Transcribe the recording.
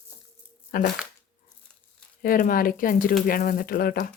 കണ്ടോ, ഈ ഒരു മാലയ്ക്ക് 5 രൂപയാണ് വന്നിട്ടുള്ളത് കേട്ടോ.